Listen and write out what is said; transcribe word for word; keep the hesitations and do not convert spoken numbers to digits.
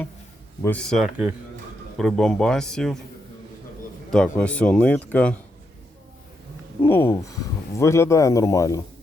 Без всяких прибамбасів. Так, ось о нитка. Ну, виглядає нормально.